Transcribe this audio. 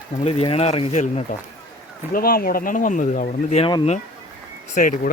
നമ്മൾ ഇതിയാണ് ഇറങ്ങി ചെല്ലുന്നത് കേട്ടോ. നമ്മൾ അവിടെ നിന്നാണ് വന്നത്. അവിടെ നിന്ന് ഇതിനെ വന്ന് സൈഡിൽ കൂടെ.